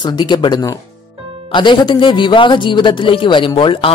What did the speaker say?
ശ്രദ്ധിക്കപ്പെടുന്നു. അദ്ദേഹത്തിന്റെ വിവാഹ ജീവിതത്തിലേക്ക് വരുമ്പോൾ